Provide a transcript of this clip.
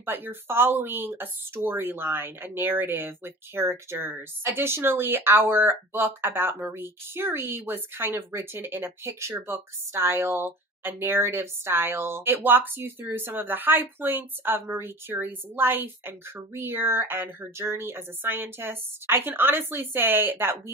But you're following a storyline, a narrative with characters. Additionally, our book about Marie Curie was kind of written in a picture book style, a narrative style. It walks you through some of the high points of Marie Curie's life and career and her journey as a scientist. I can honestly say that we